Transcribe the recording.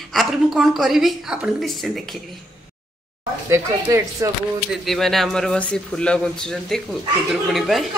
ତାପରେ ମୁଁ କ'ଣ କରିବି ଆପଣଙ୍କୁ ନିଶ୍ଚୟ ଦେଖେଇବି। ଦେଖନ୍ତୁ, ଏଠି ସବୁ ଦିଦି ମାନେ ଆମର ବସି ଫୁଲ ଗୁନ୍ଥୁଛନ୍ତି ଖୁଦୁରୁକୁଣୀ ପାଇଁ।